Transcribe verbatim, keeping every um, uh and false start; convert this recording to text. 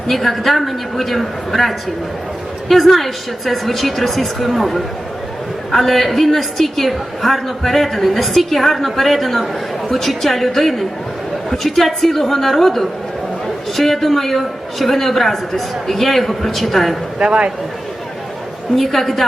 Никогда мы не будем братьями. Я знаю, що це звучить російською мовою, але він настільки гарно переданий, настільки гарно передано почуття людини, почуття цілого народу, що я думаю, що ви не образитесь, як я його прочитаю. Давайте. Никогда.